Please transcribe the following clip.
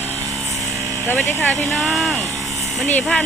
สวัสดีค่ะพี่น้องวันนี้พา